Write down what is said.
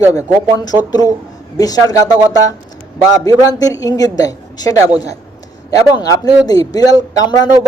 হবে? গোপন শত্রু, বিশ্বাসঘাতকতা বা বিভ্রান্তির ইঙ্গিত দেয়, সেটা বোঝায়। এবং আপনি যদি বিড়াল কামড়ানো।